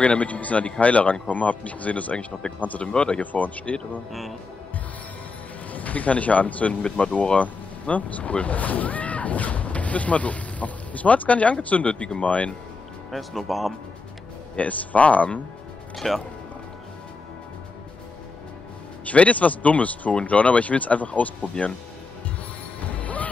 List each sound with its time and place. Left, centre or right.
0.0 s speech: left
2.9 s speech: left
3.2 s speech: left
4.1 s speech: centre
5.7 s speech: left
13.1 s speech: centre
14.6 s speech: left
16.0 s speech: centre
19.0 s speech: left